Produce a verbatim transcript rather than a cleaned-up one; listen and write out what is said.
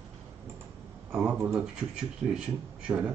Ama burada küçük çıktığı için şöyle.